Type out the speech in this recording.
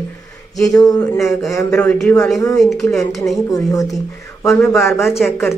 ये जो एम्ब्रॉयडरी वाले हैं इनकी लेंथ नहीं पूरी होती और मैं बार बार चेक करती।